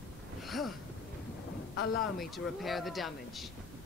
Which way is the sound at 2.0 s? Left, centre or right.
Centre.